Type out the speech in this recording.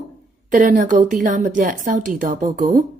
တရဏဂုံသီလမပြတ်စောင့်တည်သောပုဂ္ဂိုလ်။